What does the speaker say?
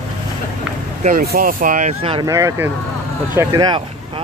Doesn't qualify, it's not American. Let's check it out.